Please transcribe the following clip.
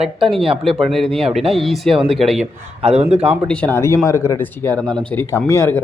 கரெக்டாக நீங்கள் அப்ளை பண்ணியிருந்தீங்க அப்படின்னா ஈஸியாக வந்து கிடைக்கும். அது வந்து காம்படிஷன் அதிகமாக இருக்கிற டிஸ்ட்ரிக்டாக இருந்தாலும் சரி, கம்மியாக இருக்கிற.